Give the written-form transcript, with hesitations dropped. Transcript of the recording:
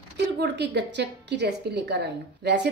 तिल गुड़ की गच्चक की रेसिपी लेकर आई हूँ। वैसे।